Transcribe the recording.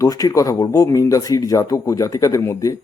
দোষটির কথা বলবো মীন রাশির জাতক ও জাতিকাদের মধ্যে।